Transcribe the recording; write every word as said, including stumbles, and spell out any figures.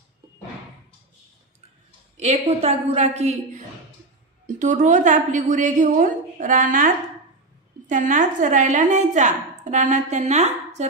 एक होता गुराखी. तो रोज आपली गुरे घेऊन रानात त्यांना चरायला न्यायचा. रानात त्यांना चर.